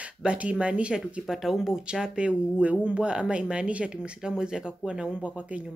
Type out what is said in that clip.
But imaanisha tukipata umbwa uchape uue umbwa, ama imaanisha ati Muislamu hawezi akakuwa na umbwa kwake nyumbani.